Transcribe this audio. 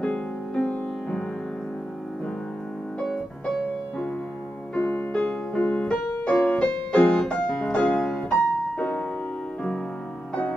(no speech)